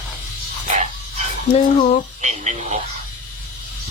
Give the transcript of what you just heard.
16 เน้น 16